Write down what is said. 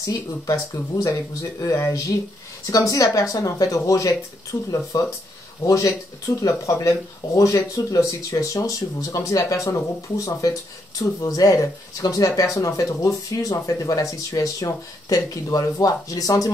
Ou parce que vous avez poussé eux à agir. C'est comme si la personne en fait rejette toute leur faute, rejette tout le problème, rejette toute leur situation sur vous. C'est comme si la personne repousse en fait toutes vos aides. C'est comme si la personne en fait refuse en fait de voir la situation telle qu'il doit le voir. J'ai le sentiment.